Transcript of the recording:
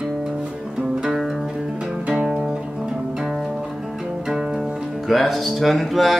Grass is turning black.